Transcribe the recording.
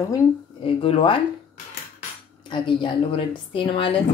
ሁኝ ግሏል፣ አግያለሁ ብረት ድስቴን ማለት።